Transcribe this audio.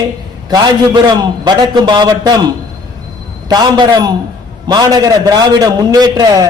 காஞ்சிபுரம் வடக்கு மாவட்டம் தாம்பரம் மாநகர திராவிட முன்னேற்ற